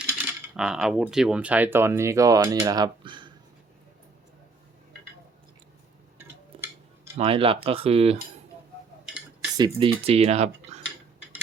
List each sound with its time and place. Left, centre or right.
0.5 s speech: centre; by 3.3 s right
6.1 s tick-tock: centre
7.2 s speech: right
9.0 s a sound: centre
9.6 s speech: right